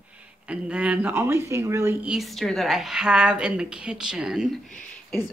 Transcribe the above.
And then the only thing really Easter that I have in the kitchen is